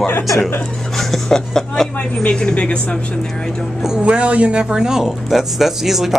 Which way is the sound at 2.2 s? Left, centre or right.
Left.